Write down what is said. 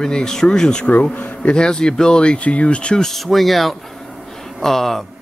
The extrusion screw, it has the ability to use two swing out